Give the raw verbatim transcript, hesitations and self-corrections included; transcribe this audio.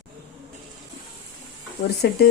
ஒரு செட்டு.